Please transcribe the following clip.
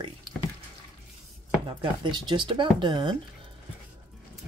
And I've got this just about done.